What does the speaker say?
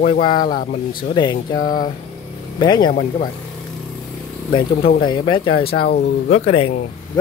Quay qua là mình sửa đèn cho bé nhà mình các bạn. Đèn trung thu này bé chơi sao rớt cái đèn.